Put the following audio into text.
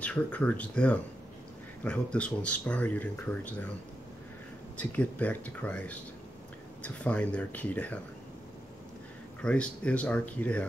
Encourage them, and I hope this will inspire you to encourage them to get back to Christ, to find their key to heaven. Christ is our key to heaven.